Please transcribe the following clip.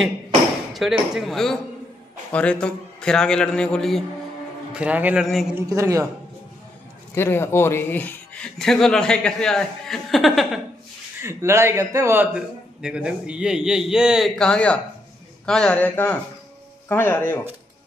छोटे बच्चे को मारो। अरे तुम फिर आगे लड़ने को लिए, फिर आगे लड़ने के लिए किधर गया, किधर गया? और ये देखो लड़ाई कर रहा है, लड़ाई करते बहुत। देखो देखो ये कहाँ गया, कहाँ जा रहे हैं, कहाँ जा रहे हो?